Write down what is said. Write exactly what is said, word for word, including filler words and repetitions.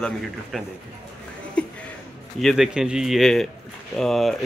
मेरी ड्रिफ्टें देखें। ये देखें जी, ये आ,